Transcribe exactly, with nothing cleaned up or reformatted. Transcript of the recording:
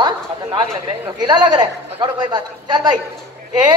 खतरनाक लग रहा है, नुकीला लग रहा है, पकड़ो कोई बात नहीं। चल भाई। एक।